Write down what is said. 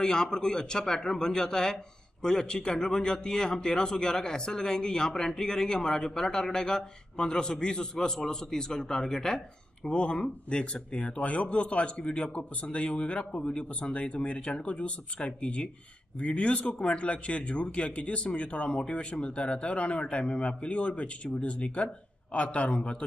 यहाँ पर कोई अच्छा पैटर्न बन जाता है, कोई अच्छी कैंडल बन जाती है, हम 1311 का ऐसा लगाएंगे, यहाँ पर एंट्री करेंगे, हमारा जो पहला टारगेट आएगा 1520, उसके बाद 1630 का जो टारगेट है वो हम देख सकते हैं। तो I hope दोस्तों आज की वीडियो आपको पसंद आई होगी। अगर आपको वीडियो पसंद आई तो मेरे चैनल को जरूर सब्सक्राइब कीजिए, वीडियोस को comment like share जरूर किया कीजिए, इससे मुझे थोड़ा मोटिवेशन मिलता रहता है और आने वाले टाइम में मैं आपके लिए और भी अच्छी अच्छी वीडियोस लेकर आता रहूंगा। तो।